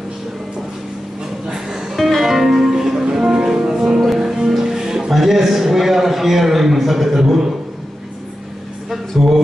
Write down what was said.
And yes, we are here in San Petersburg to